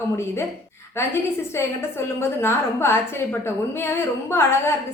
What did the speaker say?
முடியுது. ரஞ்சினி சிஸ்டர் என்கிட்ட சொல்லும்போது நான் ரொம்ப ஆச்சரியப்பட்டேன். உண்மையாகவே ரொம்ப அழகாக இருக்குது.